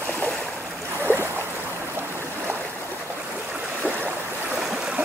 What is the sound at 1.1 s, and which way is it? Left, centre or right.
Boat, left.